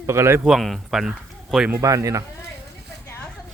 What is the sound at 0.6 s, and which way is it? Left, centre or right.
Speech, centre.